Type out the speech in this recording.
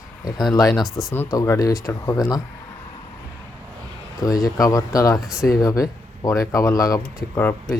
এখানে লাইন আসতেছে না, তো গাড়ি স্টার্ট হবে না। তো এই যে কাভারটা রাখছি এইভাবে, পরে কাভার লাগাবো ঠিক করার পরে।